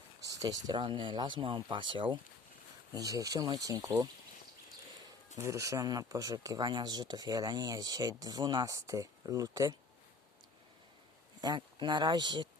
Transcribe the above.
Z tej strony Las moją pasją. W dzisiejszym odcinku wyruszyłem na poszukiwania zrzutów jeleni. Jest dzisiaj 12 luty. Jak na razie.